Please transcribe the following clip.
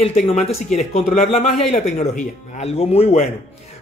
El Tecnomante si quieres controlar la magia y la tecnología. Algo muy bueno.